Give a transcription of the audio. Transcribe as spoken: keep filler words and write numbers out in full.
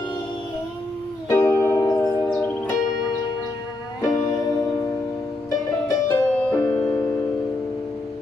In your mind.